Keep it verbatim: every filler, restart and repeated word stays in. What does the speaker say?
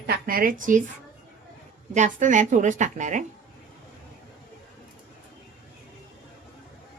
टाकणार आहे चीज, जास्त नाही, थोडंच टाकणार आहे.